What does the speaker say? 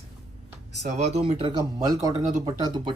2.25 metre का मल cotton का दुपट्टा।